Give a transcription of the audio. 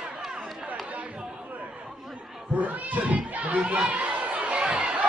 不是，这我跟你说。